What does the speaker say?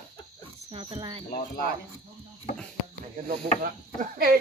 ស្លតឡាច ស្លតឡាច គេលោកបុក។